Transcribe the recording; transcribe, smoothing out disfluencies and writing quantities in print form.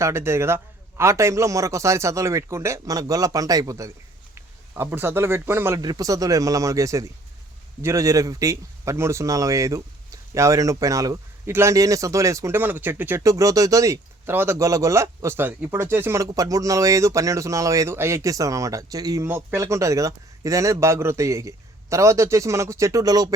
Start అవుతుంది కదా, ఆ టైంలో మరొకసారి సతలు పెట్టుకుంటే మనకు గొల్ల పంట అయిపోతుంది. అప్పుడు సతలు పెట్టుకొని మళ్ళీ డ్రిప్ సతలు మళ్ళీ మనకు వేసేది 0050, 13045, 5234 ఇట్లాంటివన్నీ సత్తువలు వేసుకుంటే మనకు చెట్టు చెట్టు గ్రోత్ అవుతుంది, తర్వాత గొల్ల గొల్ల వస్తుంది. ఇప్పుడు వచ్చేసి మనకు 1345, 12045 అవి ఎక్కిస్తాం అనమాట. ఈ పిలక ఉంటుంది కదా, ఇది అనేది బాగా గ్రోత్ అయ్యేకి. తర్వాత వచ్చేసి మనకు చెట్టు డెవలప్.